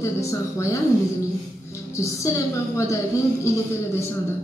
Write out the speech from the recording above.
De sang royal, mes amis. Du célèbre roi David, il était le descendant.